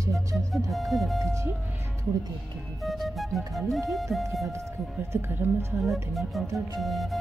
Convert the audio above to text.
अच्छा से ढककर रख दीजिए थोड़ी देर के लिए। फिर जब आप निकालेंगे तो उसके बाद उसके ऊपर से गरम मसाला, धनिया पाउडर जो है।